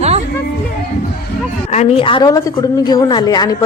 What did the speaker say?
आणि आरवला तिकडून मी घेऊन आले आणि.